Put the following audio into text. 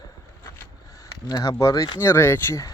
Негабаритні речі.